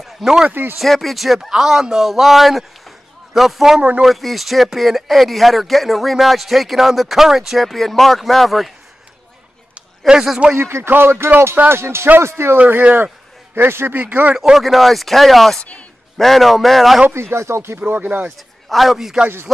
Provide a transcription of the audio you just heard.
Northeast Championship on the line. The former Northeast champion, Andy Heder, getting a rematch, taking on the current champion, Mark Maverick. This is what you could call a good old-fashioned show stealer here. This should be good, organized chaos. Man, oh man, I hope these guys don't keep it organized. I hope these guys just